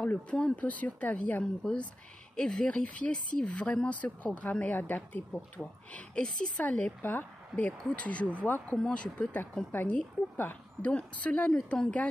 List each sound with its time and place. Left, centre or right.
0.0 s a woman's voice: centre